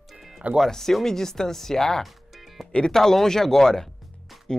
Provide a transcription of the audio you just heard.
Agora, se eu me distanciar, ele está longe agora.